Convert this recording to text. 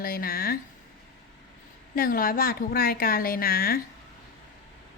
เลยนะ100 บาททุกรายการเลยนะ